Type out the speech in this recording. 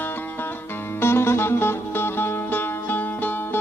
(no speech)